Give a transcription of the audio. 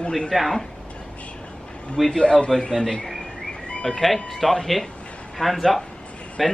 Falling down with your elbows bending. Okay, start here, hands up, bend.